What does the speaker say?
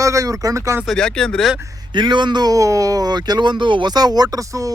ಇವ್ರ ಕಣ್ಣು ಕಾಣಿಸ್ತಾ ಇದೆ. ಯಾಕೆ ಅಂದ್ರೆ ಇಲ್ಲಿ ಒಂದು ಕೆಲವೊಂದು ಹೊಸ ವೋಟರ್ಸು.